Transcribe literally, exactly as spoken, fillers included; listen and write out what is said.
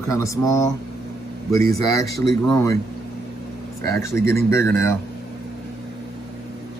Kind of small, but he's actually growing. It's actually getting bigger now.